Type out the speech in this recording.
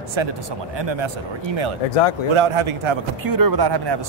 send it to someone, MMS it or email it. Exactly. Without having to have a computer, without having to have a